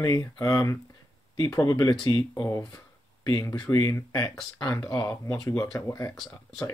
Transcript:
The probability of being between X and R, once we worked out what